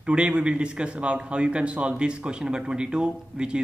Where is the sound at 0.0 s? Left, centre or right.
Centre.